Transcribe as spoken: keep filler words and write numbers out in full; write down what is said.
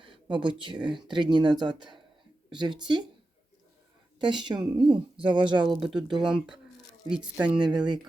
Мабуть, три дні назад живці. Те, що, ну, заважало, бо тут до ламп відстань невелика.